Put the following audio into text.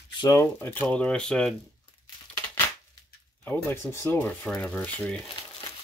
So I told her, I said, I would like some silver for anniversary.